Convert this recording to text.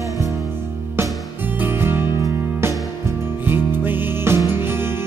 Between.